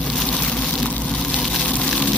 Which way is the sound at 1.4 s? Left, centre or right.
Left.